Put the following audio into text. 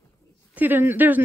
See, there's